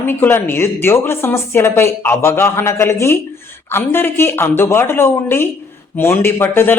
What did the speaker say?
కార్మికుల, నిరుద్యోగుల సమస్యలపై అవగాహన కలిగి అందరికీ అందుబాటులో ఉండి మొండి పట్టుదల.